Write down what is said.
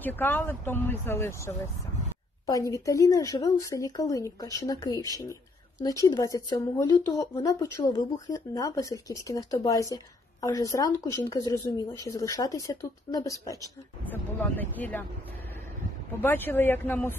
Тікали, в тому і залишилися. Пані Віталіна живе у селі Калинівка, що на Київщині. Вночі 27 лютого вона почула вибухи на Васильківській нафтобазі, а вже зранку жінка зрозуміла, що залишатися тут небезпечно. Це була неділя. Побачили, як на мосту.